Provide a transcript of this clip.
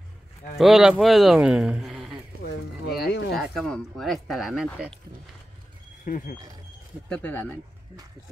Hola, pues, don. Pues volvimos. Como molesta la mente. Esto la mente.